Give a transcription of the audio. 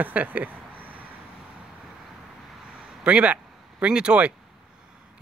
Bring it back. Bring the toy.